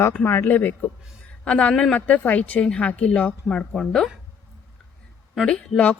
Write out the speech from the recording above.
Lock ಮಾಡಲೇಬೇಕು. ಅದಾದಮೇಲೆ ಮತ್ತೆ 5 ಚೈನ್ ಹಾಕಿ ಲಾಕ್ ಮಾಡಿಕೊಂಡು ನೋಡಿ, ಲಾಕ್.